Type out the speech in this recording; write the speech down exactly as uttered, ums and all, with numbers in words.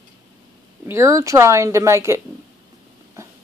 You're trying to make it.